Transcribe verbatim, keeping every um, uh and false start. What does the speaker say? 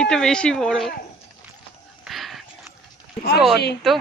এটা বেশি বড়। কত।